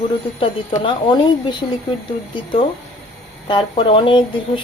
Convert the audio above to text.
গুঁড়ো দুধটা দিত না, অনেক বেশি লিকুইড দুধ দিত। তারপরে অনেক দীর্ঘ।